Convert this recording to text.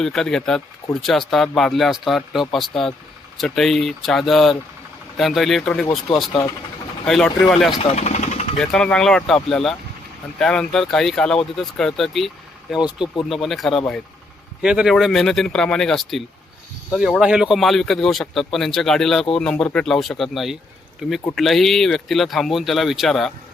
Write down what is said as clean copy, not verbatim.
विकत घेतात. खुर्च्या असतात, बादल्या असतात, टप असतात, चटई, चादर, त्यानंतर इलेक्ट्रॉनिक वस्तू असतात, काही लॉटरीवाले असतात. घेताना चांगलं वाटतं आपल्याला आणि त्यानंतर काही कालावधीतच कळतं की या वस्तू पूर्णपणे खराब आहेत. हे जर एवढे मेहनतीने प्रामाणिक असतील तर एवढा हे लोक माल विकत घेऊ शकतात, पण यांच्या गाडीला कोण नंबर प्लेट लावू शकत नाही. तुम्ही कुठल्याही व्यक्तीला थांबवून त्याला विचारा.